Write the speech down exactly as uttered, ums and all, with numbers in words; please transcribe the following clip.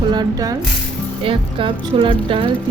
ছোলার ডাল, এক কাপ ছোলার ডাল।